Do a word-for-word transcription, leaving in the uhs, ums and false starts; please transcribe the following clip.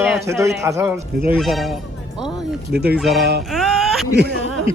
제덕이 다 살아. 내 덕이 살아. 어, 내 덕이 살아. 뭐야.